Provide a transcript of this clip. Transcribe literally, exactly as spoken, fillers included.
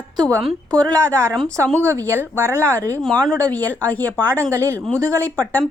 தத்துவம், பொருளாதாரம், சமூகவியல், வரலாறு, மானுடவியல் ஆகிய பாடங்களில் முதுகலைப் பட்டம்.